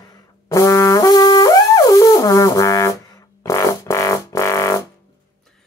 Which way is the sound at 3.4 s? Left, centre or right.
Centre.